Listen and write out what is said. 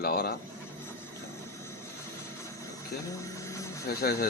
나와라. 자, 이렇게 살살살.